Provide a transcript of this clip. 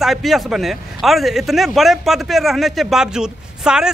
IPS बने और इतने बड़े पद पे रहने के बावजूद सारे।